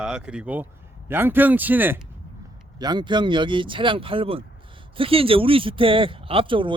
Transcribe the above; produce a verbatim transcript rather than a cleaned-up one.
그리고 양평 시내 양평역이 차량 팔 분. 특히 이제 우리 주택 앞쪽으로.